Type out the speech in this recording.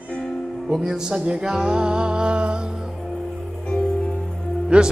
Comienza a llegar.